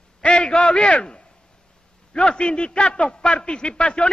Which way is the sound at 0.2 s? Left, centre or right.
Left.